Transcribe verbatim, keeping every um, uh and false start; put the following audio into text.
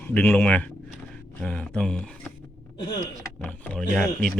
ดึงลงมา อ่าต้อง อาขออนุญาตนิด